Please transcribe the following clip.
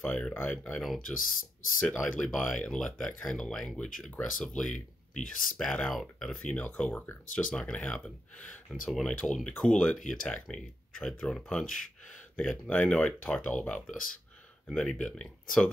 Fired. I don't just sit idly by and let that kind of language aggressively be spat out at a female coworker. It's just not going to happen. And so when I told him to cool it, he attacked me. He tried throwing a punch. I think I know I talked all about this. And then he bit me. So.